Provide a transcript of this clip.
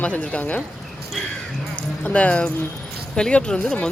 செஞ்சுருக்காங்க. அந்த ஹெலிகாப்டர் வந்து நம்ம.